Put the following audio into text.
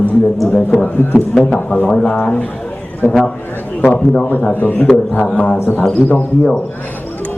เวียนอยู่ในจังหวัดพิจิตรไม่ต่ำกว่า100 ล้าน นะครับก็พี่น้องประชาชนที่เดินทางมาสถานที่ท่องเที่ยว